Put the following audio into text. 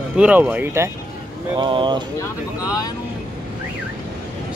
पूरा वाइट है और।